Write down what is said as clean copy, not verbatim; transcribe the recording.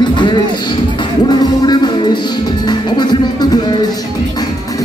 Wanna roll with the bass? I want to rock the place.